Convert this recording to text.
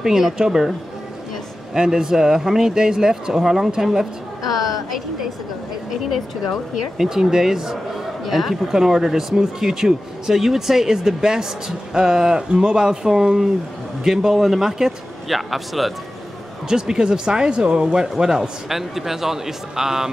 In October. Yes. And there's how many days left, or how long time left? 18 days ago. 18 days to go here. 18 days. Yeah. And people can order the Smooth Q2. So you would say is the best mobile phone gimbal in the market? Yeah, absolutely. Just because of size, or what else? And depends on its.